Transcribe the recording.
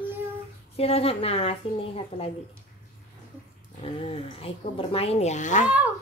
Sini, nah sini satu lagi. Nah, Aiko bermain ya.